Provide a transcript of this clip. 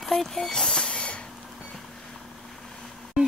ぱいです。